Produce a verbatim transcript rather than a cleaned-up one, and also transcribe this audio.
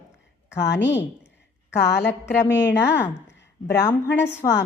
కానీ కాలక్రమేణా బ్రాహ్మణస్వామి.